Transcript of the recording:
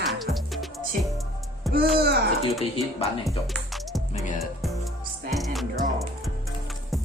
ครับเช็คเอื้อ skill ตี hit blast หนึ่งจบ ไม่มีอะไร Stand and draw.